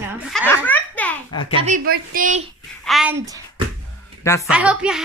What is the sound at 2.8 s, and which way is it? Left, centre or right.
Speech, centre.